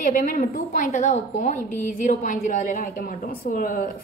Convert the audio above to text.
எப்பயுமே நம்ம 2 பாயிண்ட்டை தான் வைப்போம், இப்படி 0.0 அதிலலாம் வைக்க மாட்டோம். ஸோ.